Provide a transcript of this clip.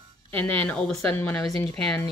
And then all of a sudden when I was in Japan,